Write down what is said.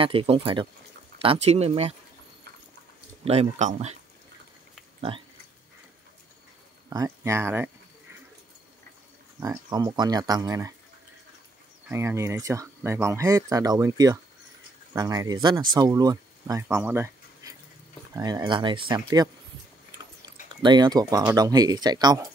Thì cũng phải được 8-90 mét. Đây một cổng này. Đây. Đấy, nhà đấy. Đấy, có một con nhà tầng này này. Anh em nhìn thấy chưa? Đây, vòng hết ra đầu bên kia. Đằng này thì rất là sâu luôn. Đây, vòng ở đây. Đây, lại ra đây xem tiếp. Đây nó thuộc vào Đồng Hỷ Trại Cau.